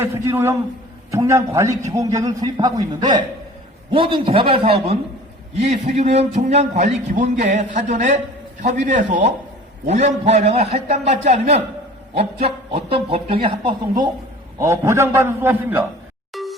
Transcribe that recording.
수질오염 총량 관리 기본계획을 수립하고 있는데 모든 개발 사업은 이 수질오염 총량 관리 기본계획 사전에 협의를 해서 오염 부하량을 할당받지 않으면 법적 어떤 법정의 합법성도 보장받을 수 없습니다.